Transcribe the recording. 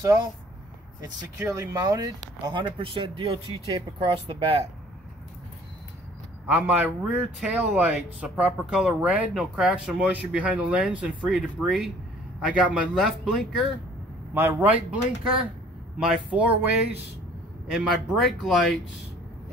Itself, it's securely mounted, 100% DOT tape across the back. On my rear tail lights, a proper color red, no cracks or moisture behind the lens and free of debris. I got my left blinker, my right blinker, my four ways, and my brake lights.